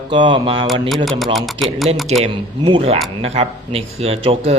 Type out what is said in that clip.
ก็มาวันนี้เราจะมาลองเล่นเกมมู่หลานนะครับ ในเครือโจ๊กเกอร์.